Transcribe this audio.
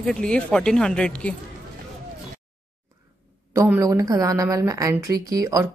Ticket लिए 1400 की। तो हम लोगों ने खजाना महल में एंट्री की और।